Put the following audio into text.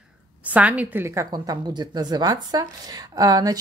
Саммит, или как он там будет называться.